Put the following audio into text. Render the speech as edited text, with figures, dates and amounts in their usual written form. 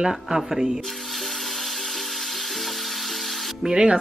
A freír. Miren,